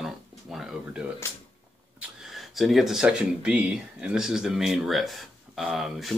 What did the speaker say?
I don't want to overdo it. So then you get to section B, and this is the main riff. If you